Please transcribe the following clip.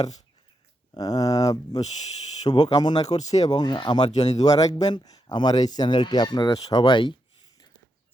শুভকামনা করছি এবং আমার জন্য দোয়া রাখবেন। আমার এই চ্যানেলটি আপনারা সবাই।